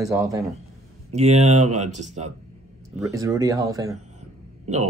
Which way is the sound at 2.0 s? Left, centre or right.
Right.